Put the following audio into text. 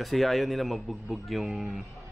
Kasi ayaw nila mabugbog yung